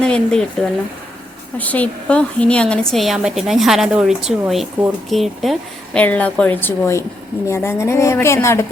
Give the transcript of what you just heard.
വെന്ത് കിട്ടുമല്ലോ. പക്ഷേ ഇപ്പോൾ ഇനി അങ്ങനെ ചെയ്യാൻ പറ്റില്ല. ഞാനത് ഒഴിച്ചു പോയി, കൂർക്കിയിട്ട് വെള്ളമൊക്കെ ഒഴിച്ചു പോയി. ഇനി അതങ്ങനെ വേവട്ടെ.